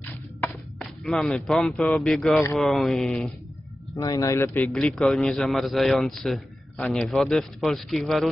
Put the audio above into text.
Mamy pompę obiegową i no i najlepiej glikol niezamarzający, a nie wodę w polskich warunkach.